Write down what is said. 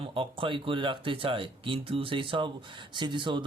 অক্ষয় করে রাখতে চায়, কিন্তু সেই সব স্মৃতিসৌধ।